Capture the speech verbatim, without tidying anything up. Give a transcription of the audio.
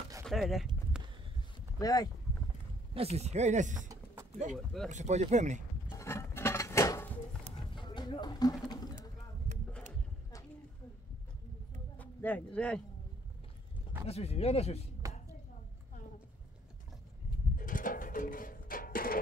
Öyle. Ver. Nasıl? Hey nasıl? Nasıl payı مني؟ Ver, ver. نسوسي يا نسوسي.